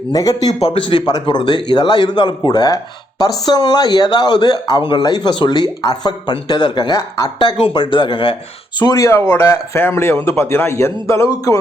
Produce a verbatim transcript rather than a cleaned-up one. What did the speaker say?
Negative publicity பரப்பி விடுறது, இதெல்லாம் இருந்தாலும் கூட பர்சனலாக ஏதாவது அவங்க லைஃப்பை சொல்லி அஃபெக்ட் பண்ணிட்டே தான் இருக்காங்க, அட்டாக்கும் பண்ணிட்டு தான் இருக்காங்க. சூர்யாவோட ஃபேமிலியை வந்து பார்த்தீங்கன்னா எந்த அளவுக்கு.